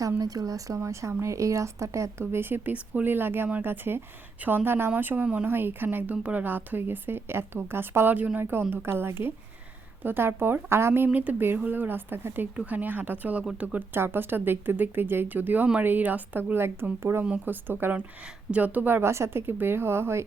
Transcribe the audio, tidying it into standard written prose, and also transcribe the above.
সামনে চলে আসলাম। আর সামনের এই রাস্তাটা এত বেশি পিসফুলি লাগে আমার কাছে। সন্ধ্যা নামার সময় মনে হয় এখানে একদম পুরো রাত হয়ে গেছে, এত গাছপালার জন্য আর কি অন্ধকার লাগে। তো তারপর আর আমি এমনিতে বের হলেও রাস্তাঘাটে একটুখানি হাঁটাচলা করতে করতে চারপাশটা দেখতে দেখতে যাই, যদিও আমার এই রাস্তাগুলো একদম পুরো মুখস্থ, কারণ যতবার বাসা থেকে বের হওয়া হয়।